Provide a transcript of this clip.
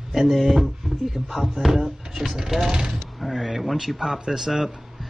And then you can pop that up just like that. Alright, once you pop this up,